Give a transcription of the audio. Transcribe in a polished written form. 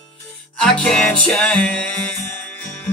I can't change.